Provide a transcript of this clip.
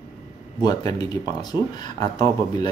Buatkan gigi palsu, atau apabila